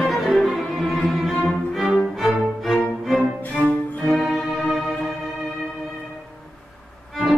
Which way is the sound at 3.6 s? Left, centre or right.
Left.